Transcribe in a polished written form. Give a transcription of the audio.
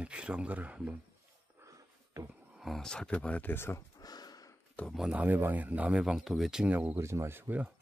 필요한가를 한번 또 살펴봐야 돼서 또 뭐 남의 방 또 왜 찍냐고 그러지 마시고요.